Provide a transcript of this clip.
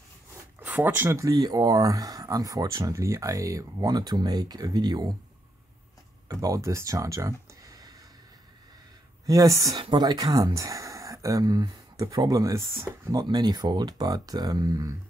Fortunately or unfortunately, I wanted to make a video about this charger. Yes, but I can't. The problem is not manifold, but